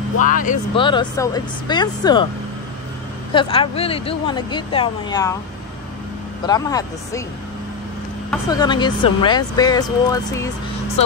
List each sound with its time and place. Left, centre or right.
0.2 s speech: left
3.3 s speech: centre
6.4 s speech: centre
8.3 s speech: centre